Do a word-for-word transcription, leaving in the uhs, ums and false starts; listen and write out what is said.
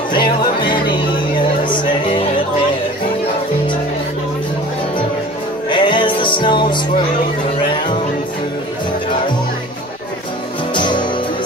There were many a sad, heavy heart as the snow swirled around through the dark.